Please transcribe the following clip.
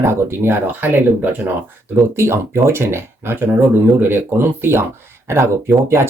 ဒါကို ဒီနေ့ကတော့ highlight လုပ်ပြီးတော့ ကျွန်တော် သူတို့သိအောင် ပြောချင်တယ်နော်။ ကျွန်တော်တို့လူမျိုးတွေလည်း အကုန်လုံးသိအောင် အဲ့ဒါကို ပြောပြ